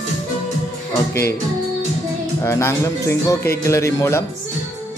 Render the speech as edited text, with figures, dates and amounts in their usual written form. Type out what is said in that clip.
Okay, நாங்களும் Trinco cake gallery மூலம்.